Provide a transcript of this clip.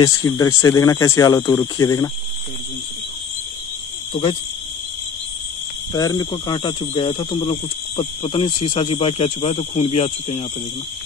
इसकी डर से देखना कैसी हालत हो रखी है, देखना। तो गाइस पैर में कोई कांटा चुभ गया था, तो मतलब कुछ पता नहीं शीशा चुपा क्या चुपा है, तो खून भी आ चुके हैं यहाँ पे देखना।